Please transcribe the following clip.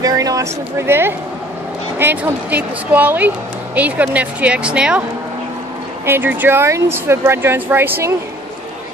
Very nice livery there. Anton Di Pasquale, he's got an FGX now. Andrew Jones for Brad Jones Racing.